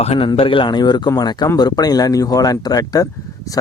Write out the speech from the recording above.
நண்பர்கள் அனைவருக்கும் வணக்கம். விற்பனையில் new Holland tractor.